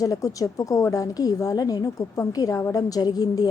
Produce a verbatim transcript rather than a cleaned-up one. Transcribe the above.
ప్రజలకు చెప్పుకోవడానికి ఇవాళ నేను కుప్పంకి రావడం జరిగింది.